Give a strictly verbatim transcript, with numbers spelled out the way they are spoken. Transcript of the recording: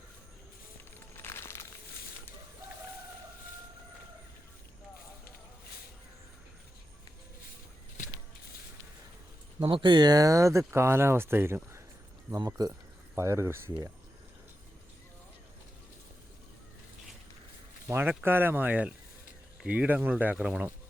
നമുക്ക് ഏത് കാലാവസ്ഥയിലും നമുക്ക് പയർ കൃഷി ചെയ്യാം. മഴക്കാലമായാൽ കീടങ്ങളുടെ ആക്രമണം.